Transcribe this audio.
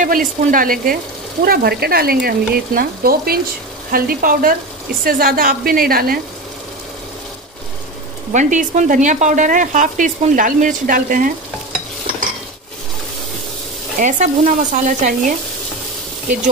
Table spoon डालेंगे, पूरा भर के डालेंगे हम ये इतना। 2 पिंच हल्दी पाउडर, इससे ज़्यादा आप भी नहीं डालें। 1 टीस्पून धनिया पाउडर है, हाफ टी स्पून लाल मिर्च डालते हैं। ऐसा भुना मसाला चाहिए कि जो।